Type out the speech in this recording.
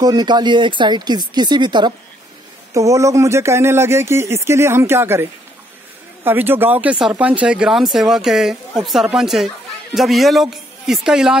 को निकालिए एक साइड की किसी भी तरफ। तो वो लोग मुझे कहने लगे कि इसके लिए हम क्या करें। अभी जो गांव के सरपंच है, ग्राम सेवक है, उप सरपंच है, जब ये लोग इसका इलाज।